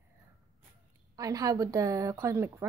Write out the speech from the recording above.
And hide with the Cosmic.